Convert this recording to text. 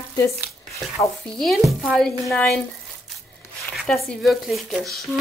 Das auf jeden Fall hinein, dass sie wirklich